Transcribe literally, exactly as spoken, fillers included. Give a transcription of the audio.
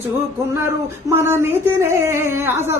చూకున్నారు మన నీతినే ఆశ.